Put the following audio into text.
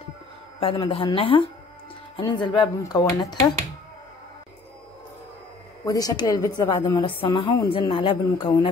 بعد ما دهناها هننزل بقى بمكوناتها. ودي شكل البيتزا بعد ما رصيناها ونزلنا عليها بالمكونات.